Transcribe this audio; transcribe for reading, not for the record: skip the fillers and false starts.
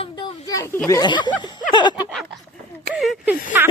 डूब जाएंगे।